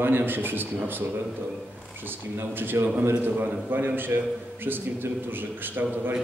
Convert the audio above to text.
Kłaniam się wszystkim absolwentom, wszystkim nauczycielom emerytowanym, kłaniam się wszystkim tym, którzy kształtowali.